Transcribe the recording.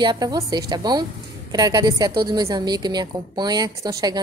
Para vocês, tá bom? Quero agradecer a todos os meus amigos que me acompanham, que estão chegando.